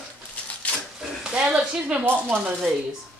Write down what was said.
Dad, look, she's been wanting one of these.